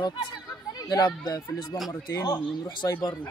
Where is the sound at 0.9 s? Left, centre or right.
Left.